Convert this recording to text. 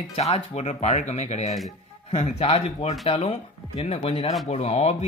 Charge போடுற பழக்கமே கிடையாது. சார்ஜ் போட்டாலும் என்ன கொஞ்ச நேரம் போடுவோம்.